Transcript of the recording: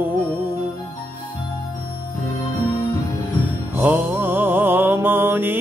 어머니.